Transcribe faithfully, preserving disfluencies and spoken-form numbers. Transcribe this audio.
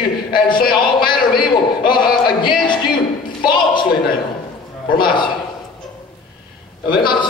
And say all manner of evil uh, uh, against you falsely now for my sake. Now, they might have